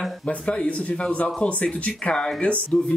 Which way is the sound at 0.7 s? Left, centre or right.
Left.